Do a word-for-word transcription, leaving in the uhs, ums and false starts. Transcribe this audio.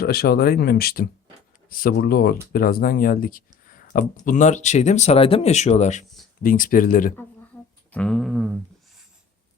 Aşağılara inmemiştim. Sabırlı ol. Birazdan geldik. Ha, bunlar şeyde mi, sarayda mı yaşıyorlar? Winx perileri. Hmm.